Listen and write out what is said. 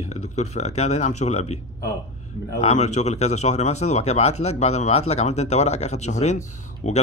الدكتور في كندا هنا عمل شغل قبليها. آه، من أول. عمل شغل كذا شهر مثلا، وبعد كده بعت لك، بعد ما بعت لك عملت انت ورقك اخد شهرين. وجالك.